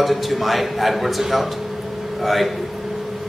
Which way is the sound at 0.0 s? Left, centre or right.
Centre.